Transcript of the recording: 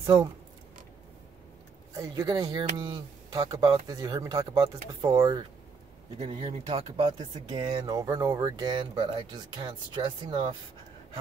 So, you're going to hear me talk about this. You heard me talk about this before. You're going to hear me talk about this again, over and over again, but I just can't stress enough.